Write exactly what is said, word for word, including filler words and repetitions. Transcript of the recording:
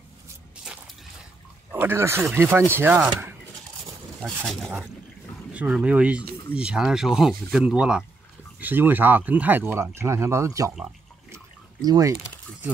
我这个水培番茄啊，来看一下啊，是不是没有以以前的时候根多了？是因为啥？根太多了，前两天把它绞了，因为就。